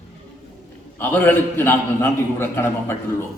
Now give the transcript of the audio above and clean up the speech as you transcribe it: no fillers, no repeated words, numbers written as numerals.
அவர்களுக்கு நாங்கள் நன்றி கூற கடமைப்பட்டுள்ளோம்.